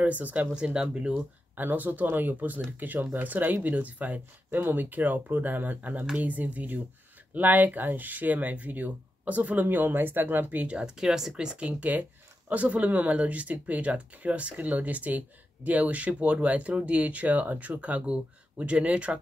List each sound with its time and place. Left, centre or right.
0.0 s speech: right
1.5 s speech: right
9.7 s speech: right
11.1 s speech: centre